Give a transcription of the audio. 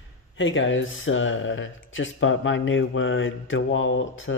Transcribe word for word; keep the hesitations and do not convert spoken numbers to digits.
Hey guys, uh, just bought my new uh, DeWalt.